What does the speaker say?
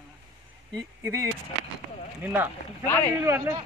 ఇది నిన్న.